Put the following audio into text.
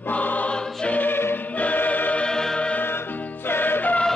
마침내.